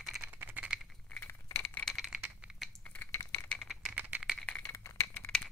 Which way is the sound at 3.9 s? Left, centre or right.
Centre.